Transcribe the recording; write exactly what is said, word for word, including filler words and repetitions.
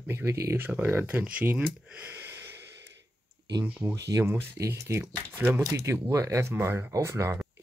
Mich für die Edelstahl-Variante entschieden. Irgendwo hier muss ich die, vielleicht muss ich die Uhr erstmal aufladen.